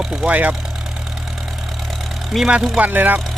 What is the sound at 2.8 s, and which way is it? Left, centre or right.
Speech, right.